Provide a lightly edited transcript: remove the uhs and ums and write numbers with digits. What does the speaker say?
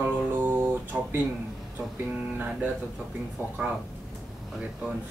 Kalau lu chopping nada atau chopping vokal pakai tones.